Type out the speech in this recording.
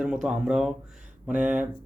মতো আমরাও মানে।